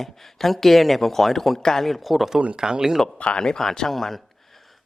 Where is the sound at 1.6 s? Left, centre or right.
Centre.